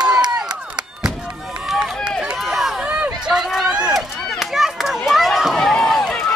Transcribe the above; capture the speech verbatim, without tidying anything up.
Jasper, wide open!